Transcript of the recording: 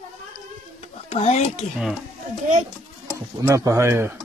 په هغه کې. نه، په هاي.